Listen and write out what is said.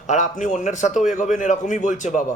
আর আপনি অন্যের সাথেও এগোবেন, এরকমই বলছে বাবা।